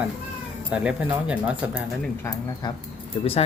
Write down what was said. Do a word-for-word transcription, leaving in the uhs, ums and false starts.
ตัดเล็บให้น้องอย่างน้อยสัปดาห์ละหนึ่งครั้งนะครับ เดี๋ยวพี่ชาติ